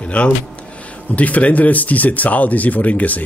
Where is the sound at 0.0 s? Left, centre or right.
Left.